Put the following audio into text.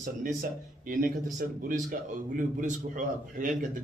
Nisa iyo nin ka tirsan booliiska, oo weliba booliiska wuxuu ahaa ku-xigeenka.